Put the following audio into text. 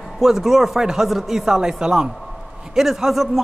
who has glorified Hazrat Isa alayhi salam. It is Hazrat